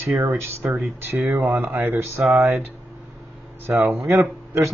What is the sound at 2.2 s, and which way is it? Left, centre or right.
Speech, centre.